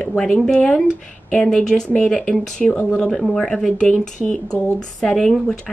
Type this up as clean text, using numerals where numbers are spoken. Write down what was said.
Wedding band, and they just made it into a little bit more of a dainty gold setting, which I